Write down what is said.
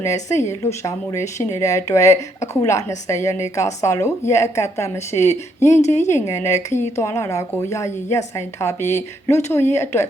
နဲ့စစ်ရေးလှုပ်ရှားမှုတွေရှိနေတဲ့အတွက်အခုလ20ရက်နေ့ကစလို့ရက်အကန့်အသတ်မရှိယဉ်ကျေးရင်ငယ်နဲ့ခရီးသွားလာတာကိုယာယီရပ်ဆိုင်းထားပြီးလုံခြုံရေးအတွက်။